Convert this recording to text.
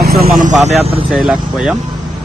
సంవత్సరం మనం పాదయాత్ర చేయలేకపోయాం.